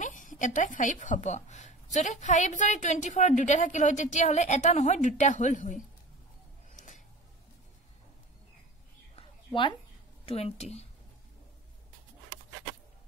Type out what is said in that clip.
এটাই 5 হ'ব। যদি 5 যদি 24ত দুটা থাকিল হয়, তেতিয়াহ'লে এটা নহয় দুটা হ'ল হয়। 120।